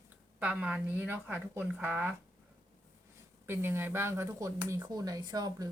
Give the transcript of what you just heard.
ประมาณนี้เนาะค่ะทุกคนคะ เป็นยังไงบ้างคะทุกคนมีคู่ไหนชอบหรือ